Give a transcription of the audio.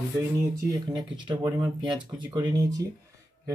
দই নিয়েছি, এখানে কিছুটা পরিমাণ পেঁয়াজ কুচি করে নিয়েছি।